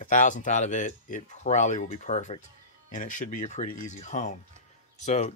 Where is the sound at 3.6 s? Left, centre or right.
Left.